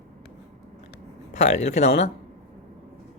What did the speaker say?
8 이렇게 나오나?